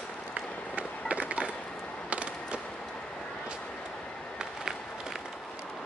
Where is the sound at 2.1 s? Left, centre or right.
Right.